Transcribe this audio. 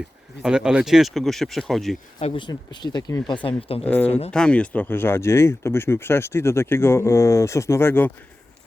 Ale ciężko go się przechodzi. A jakbyśmy szli takimi pasami w tamtą stronę? Tam jest trochę rzadziej, to byśmy przeszli do takiego sosnowego.